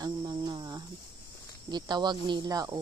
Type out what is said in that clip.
Ang mga gitawag nila.